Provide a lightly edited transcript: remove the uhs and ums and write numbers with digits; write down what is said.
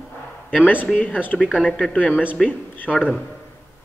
MSB has to be connected to MSB, short them.